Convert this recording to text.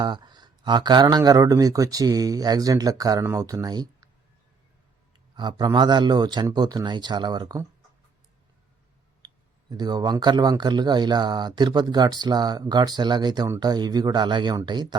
ఆ కారణంగా రోడ్డు మీదకి వచ్చి యాక్సిడెంట్లకు కారణమవుతున్నాయి. ఆ ప్రమాదాల్లో చనిపోతున్నాయి చాలా వరకు. ఇదిగో వంకర్లు వంకర్లుగా ఇలా తిరుపతి ఘాట్స్ ఎలాగైతే ఉంటాయో ఇవి కూడా అలాగే ఉంటాయి.